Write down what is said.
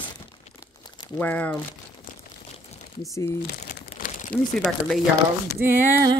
Wow. Let me see. Let me see if I can lay y'all down.